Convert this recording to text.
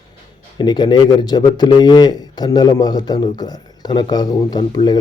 இன்னைக்கு அநேகர் ஜெபத்திலேயே தன்னலமாகத்தான் இருக்கிறார்கள். தனக்காகவும் தன் பிள்ளைகள்.